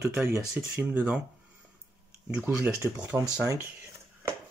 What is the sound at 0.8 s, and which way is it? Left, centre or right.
Speech, right.